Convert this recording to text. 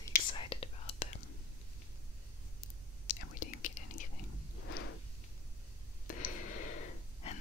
Excited about them. And we didn't get anything. And